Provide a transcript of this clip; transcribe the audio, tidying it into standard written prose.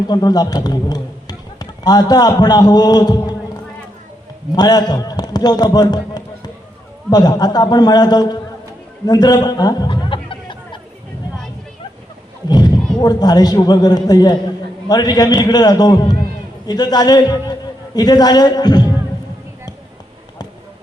Control दाबता तुम्ही, बरोबर. आता आपण आहोत मळ्यात आहोत. कुठे आहोत आपण? बघा, आता आपण मळ्यात आहोत. नंतर हा? कोण धारेशी उभं करत नाही आहे. बरं ठीक आहे, मी इकडे राहतो. इथं चालेल, इथे चालेल.